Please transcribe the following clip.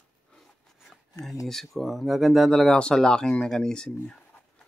Ay, isip ko, gaganda talaga ako sa locking mechanism niya.